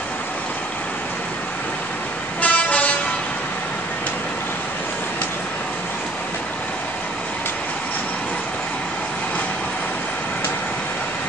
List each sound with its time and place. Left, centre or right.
2.4 s vehicle: left